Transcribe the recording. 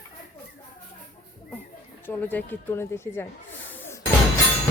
চলো যাই কীর্তনে দেখে যাই।